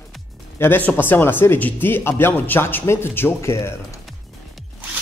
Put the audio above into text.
E adesso passiamo alla serie GT, abbiamo Judgment Joker.